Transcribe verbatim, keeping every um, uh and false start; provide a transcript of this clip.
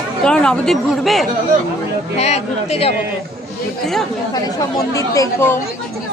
তোমরা নবদ্বীপ ঘুরবে? হ্যাঁ, ঘুরতে যাবো তো। ঘুরতে যাবে? ওখানে সব মন্দির দেখবো।